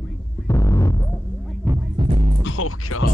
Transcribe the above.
Oh god.